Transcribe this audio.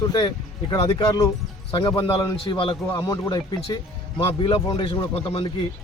ఉంటే ఇక్కడ అధికారులు సంఘ బంధాల నుంచి వాళ్ళకు అమౌంట్ కూడా ఇప్పించి మా బీలా ఫౌండేషన్ కూడా కొంతమందికి.